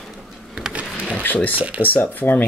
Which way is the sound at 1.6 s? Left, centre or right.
Right.